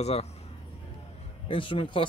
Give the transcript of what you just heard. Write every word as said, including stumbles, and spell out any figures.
Instrument cluster.